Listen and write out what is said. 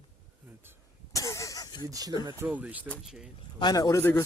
Evet. 7 kilometre oldu işte şeyin. Aynen, oraya da.